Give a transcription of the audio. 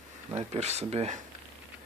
Najpierw sobie.